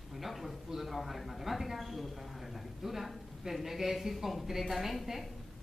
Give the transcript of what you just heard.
Bueno, pues pudo trabajar en matemáticas, pudo trabajar en la pintura, pero no hay que decir concretamente.